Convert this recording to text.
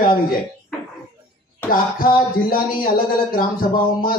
આવી જાય કે આખા જિલ્લાની અલગ અલગ ગ્રામ સભાઓમાં.